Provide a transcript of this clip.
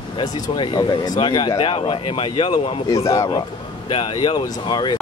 That's Z28. Yeah. Okay, and so I got that one, and my yellow one. I'm gonna put the IROC. The yellow one is an RS.